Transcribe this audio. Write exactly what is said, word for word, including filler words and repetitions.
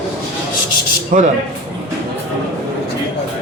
Hold on.